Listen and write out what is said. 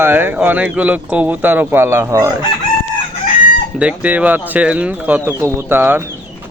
অনেকগুলো কবুতরও পালা হয়। দেখতেই পাচ্ছেন কত কবুতর।